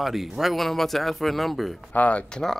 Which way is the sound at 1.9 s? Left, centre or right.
Left.